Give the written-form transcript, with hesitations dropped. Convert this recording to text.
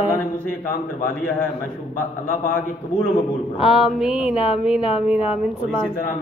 अल्लाह ने मुझसे ये काम करवा लिया है। मैं अल्लाह पाक की कबूल मकबूल। आमीन आमीन आमीन आमीन। इसी तरह।